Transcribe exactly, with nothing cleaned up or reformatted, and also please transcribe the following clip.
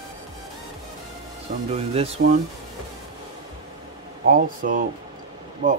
So I'm doing this one. Also, well,